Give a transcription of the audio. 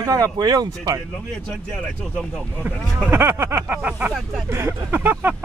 那个不用传。农业专家来做总统，我跟你讲。赞赞赞赞。